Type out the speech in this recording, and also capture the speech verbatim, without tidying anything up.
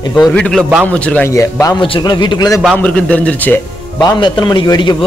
இப்போ ஒரு வீட்டுக்குள்ளே பாம்பு வச்சிருக்காங்க. பாம்பு வச்சிருக்கோம், வீட்டுக்குள்ளே பாம்பு இருக்குன்னு தெரிஞ்சிருச்சு. பாம்பு எத்தனை மணிக்கு வெடிக்க?